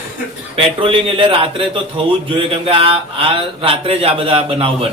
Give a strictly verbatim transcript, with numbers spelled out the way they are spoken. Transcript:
Patrolling એટલે રાત્રે તો થવું જ જોઈએ, કેમ કે આ આ રાત્રે જ આ બધા બનાવ બને.